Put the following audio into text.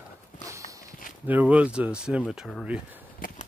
There was a cemetery.